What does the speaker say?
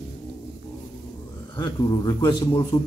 Her to request him also.